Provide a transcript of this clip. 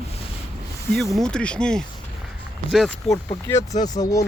І внутрішній Z Sport пакет, це салон.